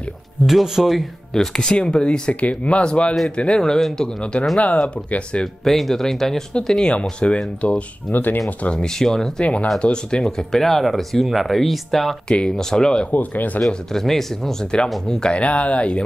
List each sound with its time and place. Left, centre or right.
0.5 s speech: centre
1.3 s speech: centre
4.2 s speech: left
5.6 s speech: centre
6.7 s speech: left
8.1 s speech: left
8.7 s speech: centre
9.4 s speech: left; by 12.2 s centre
12.3 s speech: centre
13.1 s speech: left
13.9 s speech: centre
15.3 s speech: left